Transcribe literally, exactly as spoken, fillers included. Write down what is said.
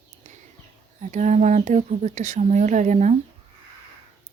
এটা বানাতেও খুব একটা সময়ও লাগে না।